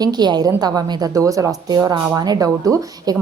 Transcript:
ఇంక ఈ ఐరన్ తవ మీద దోశలు వస్తాయో రావా అని డౌటు. ఇక.